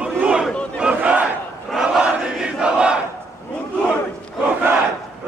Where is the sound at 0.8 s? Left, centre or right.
Centre.